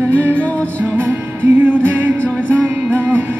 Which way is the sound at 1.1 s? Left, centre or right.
Right.